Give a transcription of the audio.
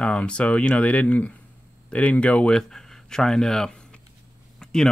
So, you know, they didn't go with trying to, you know,